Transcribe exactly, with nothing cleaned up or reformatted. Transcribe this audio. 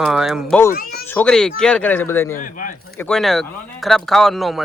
એમ બહુ છોકરી કેર કરે છે બધાની એમ કે કોઈને ખરાબ ખાવાનું ન મળે.